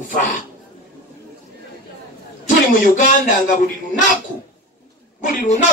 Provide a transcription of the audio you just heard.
Tuli mu Uganda nga buli lunaku, buli lunaku.